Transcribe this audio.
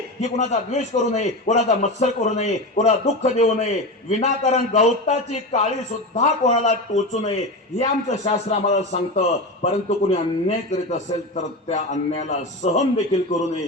की कोणाचा द्वेष करू नये, कोणाचा मत्सर करू नये, कोणाला दुःख देऊ नये, विनाकारण गवताची काळी सुद्धा कोणाला टोचू नये, हे आमचं शास्त्र आम्हाला सांगतं. परंतु कोणी अन्याय करीत असेल तर त्या अन्यायाला सहन देखील करू नये.